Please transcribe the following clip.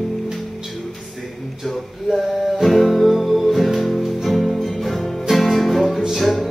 ทุกสิ่งจบแล้ว ที่บอกกับฉัน